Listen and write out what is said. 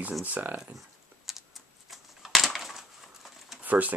Inside. First thing.